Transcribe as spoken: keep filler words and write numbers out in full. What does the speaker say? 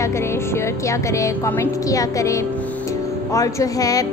करें, शेयर किया करें, कमेंट किया करें और जो है।